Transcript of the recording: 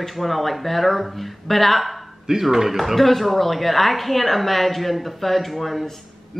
Which one I like better, but these are really good though. Those are really good. I can't imagine the fudge ones.